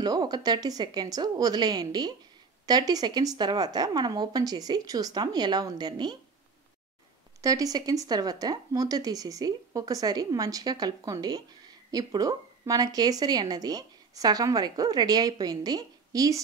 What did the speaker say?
ఒక 30 సెకండ్స్ వదిలేయండి. 30 సెకండ్స్ తర్వాత మనం ఓపెన్ చేసి చూస్తాం ఎలా ఉందని. 30 సెకండ్స్ తర్వాత మూత తీసేసి ఒకసారి మంచిగా కలుపుకోండి. ఇప్పుడు మన కేసరి అన్నది సగం వరకు రెడీ అయిపోయింది. ఈ